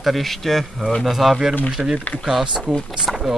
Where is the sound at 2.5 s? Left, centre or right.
Centre.